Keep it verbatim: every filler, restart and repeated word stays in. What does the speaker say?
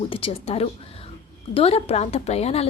పూర్తి చేస్తారు. దూర ప్రాంత ప్రయాణాలు.